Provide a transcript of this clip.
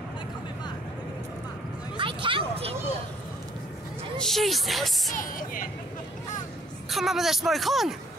I counted. Jesus! Can't remember their smoke on.